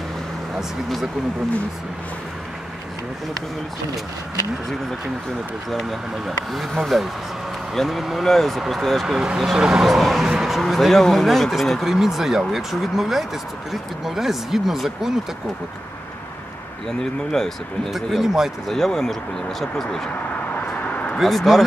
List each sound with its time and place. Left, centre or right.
0.6 s speech: centre
5.7 s speech: centre
17.0 s speech: centre
17.9 s speech: centre
18.8 s speech: centre
20.5 s vehicle: left
21.2 s speech: centre